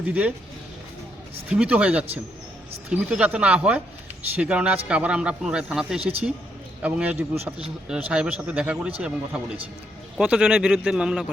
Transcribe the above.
ধীরে স্থিমিত হয়ে যাচ্ছেন। স্থিমিত যাতে না হয় সে কারণে আজকে আবার আমরা পুনরায় থানাতে এসেছি এবং এসডিপিওর সাথে সাহেবের সাথে দেখা করেছি এবং কথা বলেছি। কতজনের বিরুদ্ধে মামলা?